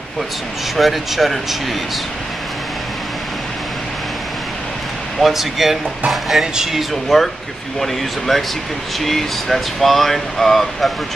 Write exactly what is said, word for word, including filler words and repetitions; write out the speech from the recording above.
Put some shredded cheddar cheese. Once again, any cheese will work. If you want to use a Mexican cheese, that's fine. Uh, pepper